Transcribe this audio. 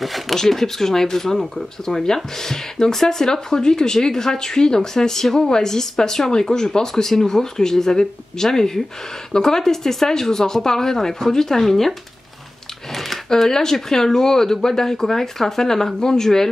Bon, je l'ai pris parce que j'en avais besoin, donc ça tombait bien. Donc ça c'est l'autre produit que j'ai eu gratuit. Donc c'est un sirop Oasis Passion Abricot. Je pense que c'est nouveau parce que je les avais jamais vus. Donc on va tester ça et je vous en reparlerai dans les produits terminés. Là j'ai pris un lot de boîte d'haricots verts extra fin de la marque Bonduelle.